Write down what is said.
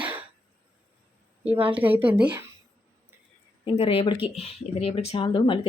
ఇవాళకి అయిపోయింది. ఇంకా రేపటికి, ఇది రేపటికి చాలదు మళ్ళీ.